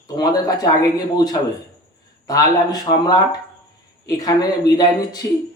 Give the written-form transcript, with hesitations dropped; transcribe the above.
তোমাদের কাছে আগে গিয়ে পৌঁছাবে। তাহলে আমি সম্রাট এখানে বিদায় নিচ্ছি।